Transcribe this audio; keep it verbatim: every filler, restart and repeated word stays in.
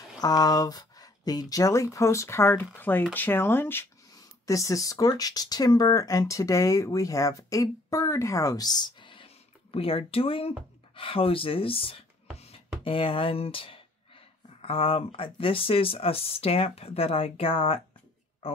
Of the Gelli Postcard Play Challenge. This is Scorched Timber, and today we have a birdhouse. We are doing houses, and um, this is a stamp that I got.